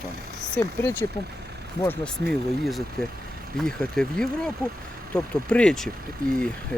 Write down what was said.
З цим причепом можна сміло їхати в Європу. Тобто причіп і